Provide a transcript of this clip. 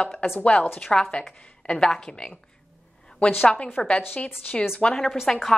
Up as well to traffic and vacuuming. When shopping for bed sheets, choose 100% cotton.